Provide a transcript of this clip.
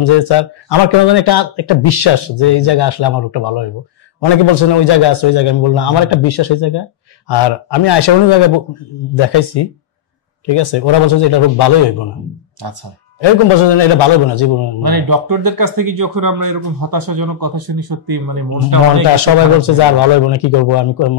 যে স্যার আমার কেন জানি একটা একটা বিশ্বাস যে এই জায়গায় আসলে আমার রোগটা ভালো হইব। অনেকে বলছে না ওই জায়গায় আছে, ওই জায়গায়। আমি বললাম আমার একটা বিশ্বাস এই জায়গায়। আর আমি আয়সা অন্য জায়গায় দেখাইছি, ঠিক আছে, ওরা বলছে যে এটা রোগ ভালোই হইব না। আচ্ছা, এরকম বলছে যে এটা ভালো হইব না জীবন। মানে ডক্টরদের কাছ থেকে যখন আমরা এরকম হতাশাজনক কথা শুনি, সত্যি মানে মনটা সবাই বলছে যে আর ভালো হইব না, কি করবো আমি।